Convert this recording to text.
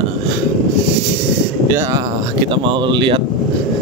Ya, kita mau lihat.